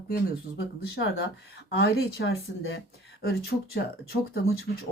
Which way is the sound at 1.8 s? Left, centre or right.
Left.